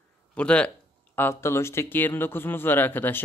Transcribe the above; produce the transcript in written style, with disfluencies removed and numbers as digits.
Burada altta Logitech G29'umuz var arkadaşlar.